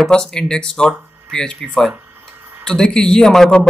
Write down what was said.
पास index.php file. तो देखिए ये हमारे पास।